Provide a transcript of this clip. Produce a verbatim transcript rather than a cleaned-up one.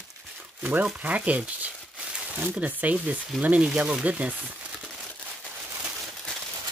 Well packaged. I'm gonna save this lemony yellow goodness.